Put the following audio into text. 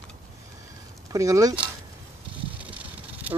Putting a loop.